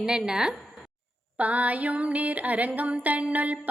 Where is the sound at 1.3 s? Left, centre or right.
Right.